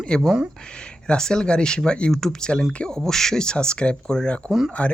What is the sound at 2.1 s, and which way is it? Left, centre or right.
Speech, centre.